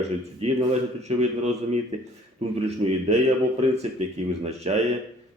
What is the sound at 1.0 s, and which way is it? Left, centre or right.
A man's voice, right.